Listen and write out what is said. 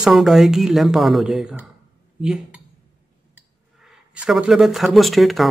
Sound आएगी, lamp on हो जाएगा। ये इसका मतलब है थर्मोस्टेट काम।